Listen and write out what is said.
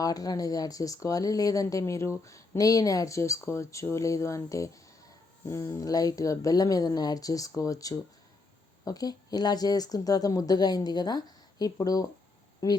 Water అనేది add చేసుకోవాలి. లేదంటే మీరు నెయ్యిని యాడ్ చేసుకోవచ్చు, లేదు అంటే లైట్గా బెల్లం ఏదైనా యాడ్ చేసుకోవచ్చు. ఓకే, ఇలా చేసుకున్న తర్వాత ముద్దగా అయింది కదా. ఇప్పుడు.